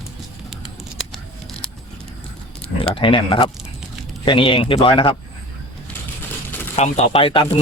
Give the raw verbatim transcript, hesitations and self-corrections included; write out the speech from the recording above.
รัดให้แน่นนะครับ แค่นี้เองเรียบร้อยนะครับ ทำต่อไปตามจำนวน